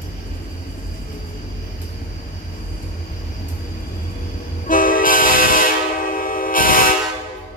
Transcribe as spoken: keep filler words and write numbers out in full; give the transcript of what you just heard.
(no speech)